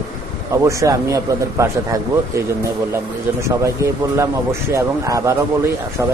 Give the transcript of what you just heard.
অবশ্যই আমি আপনাদের পাশে থাকবো, এই জন্য বললাম, এই জন্য সবাইকে বললাম অবশ্যই, এবং আবারও বলি সবাই।